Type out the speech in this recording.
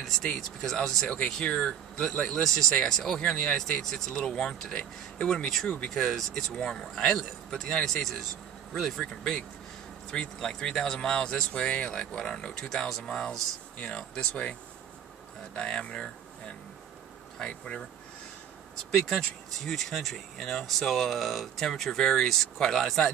States, because I was gonna say, okay, here, like, let's just say I say, oh, here in the United States it's a little warm today. It wouldn't be true because it's warm where I live, but the United States is really freaking big. 3,000 miles this way, like, what, I don't know, 2,000 miles, you know, this way, diameter and height, whatever. It's a big country. It's a huge country, you know. So temperature varies quite a lot. It's not